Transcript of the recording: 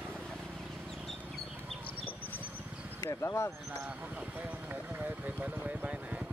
Đẹp lắm không? Là hôm nọ quay ông Mấn, ông ấy thấy Mấn ông ấy bay này.